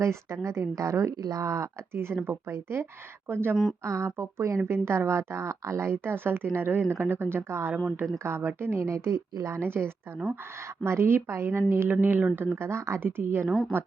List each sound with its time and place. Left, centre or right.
0.0 s speech: right